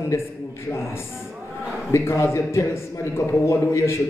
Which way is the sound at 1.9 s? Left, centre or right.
Left.